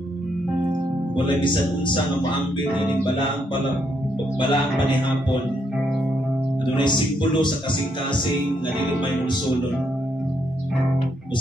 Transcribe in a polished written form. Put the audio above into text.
Walay bisan unsa nga maambit ining balaang panihapon. Adunay simbolo sa kasing-kasing nga dili may mulsulon.